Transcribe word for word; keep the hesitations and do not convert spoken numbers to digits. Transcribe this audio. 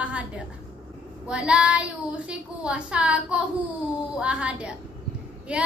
Ahad. Wa la yusiku wasaqahu ahad.